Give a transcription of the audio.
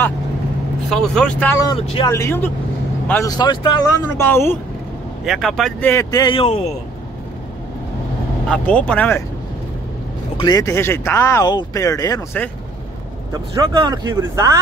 Solzão estralando, dia lindo, mas o sol estralando no baú. E é capaz de derreter aí a polpa, né, velho? O cliente rejeitar ou perder, não sei. Estamos jogando aqui, gurizada.